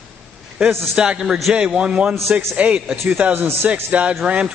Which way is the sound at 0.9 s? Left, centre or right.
Centre.